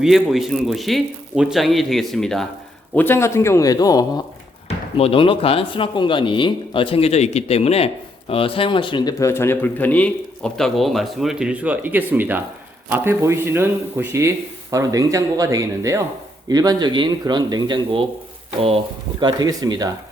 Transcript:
위에 보이시는 곳이 옷장이 되겠습니다. 옷장 같은 경우에도 뭐 넉넉한 수납 공간이 챙겨져 있기 때문에 사용하시는데 전혀 불편이 없다고 말씀을 드릴 수가 있겠습니다. 앞에 보이시는 곳이 바로 냉장고가 되겠는데요. 일반적인 그런 냉장고가 되겠습니다.